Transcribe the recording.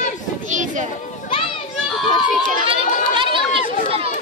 Idzie.